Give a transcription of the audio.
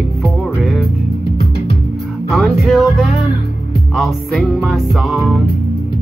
For it. Until then, I'll sing my song.